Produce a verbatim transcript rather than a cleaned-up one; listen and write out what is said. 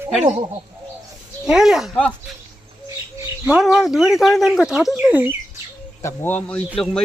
ઓહો. હે લ્યા. હા. મારું આ દોરી તાણી તને કોઈ થતું જ નહીં. તમો આમ એટલો.